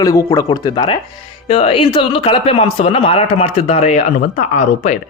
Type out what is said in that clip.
ಕೂಡ ಕೊಡ್ತಿದ್ದಾರೆ. ಇಂಥದ್ದೊಂದು ಕಳಪೆ ಮಾಂಸವನ್ನು ಮಾರಾಟ ಮಾಡ್ತಿದ್ದಾರೆ ಅನ್ನುವಂಥ ಆರೋಪ ಇದೆ.